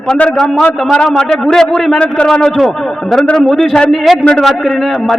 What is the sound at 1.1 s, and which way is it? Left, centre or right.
Speech, centre.